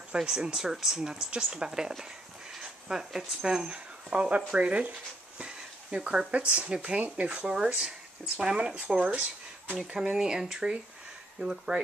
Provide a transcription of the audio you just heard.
Fireplace inserts, and that's just about it. But it's been all upgraded. New carpets, new paint, new floors. It's laminate floors. When you come in the entry, you look right.